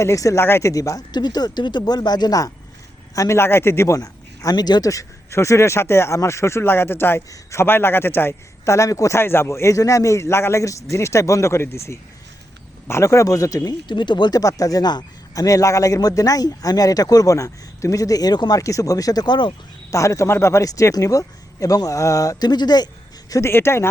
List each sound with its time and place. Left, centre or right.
0.0 s a man's voice: left
0.4 s a man's voice: left
0.7 s speech: left
1.1 s speech: left
1.8 s speech: left
3.2 s a man's voice: left
4.9 s a man's voice: left
9.1 s a man's voice: left
15.4 s a man's voice: left
16.0 s speech: left
19.9 s a man's voice: left
23.4 s a man's voice: left